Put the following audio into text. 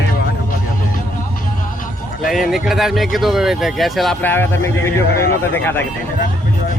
એટલે અહીંયા નીકળતા જ મેં કીધું કે ગેસેલ આપણે આવ્યા હતા, મેં વિડીયો કરી નહોતા દેખાતા કે.